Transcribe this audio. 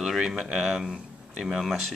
Email message.